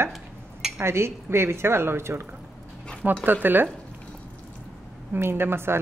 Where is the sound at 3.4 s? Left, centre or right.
Right.